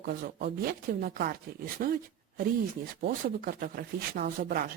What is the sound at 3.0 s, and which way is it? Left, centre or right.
Speech, right.